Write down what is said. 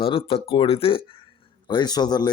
తక్కువ అడిగితే రైతు సోదరులు.